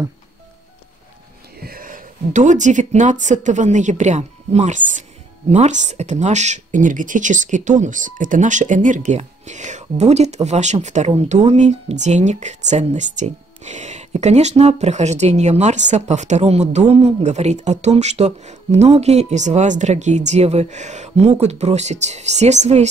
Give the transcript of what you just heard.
До 19 ноября Марс. Марс – это наш энергетический тонус, это наша энергия. Будет в вашем втором доме денег, ценностей. И, конечно, прохождение Марса по второму дому говорит о том, что многие из вас, дорогие девы, могут бросить все свои